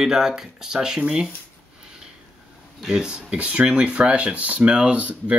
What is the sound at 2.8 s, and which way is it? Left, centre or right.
Speech, centre.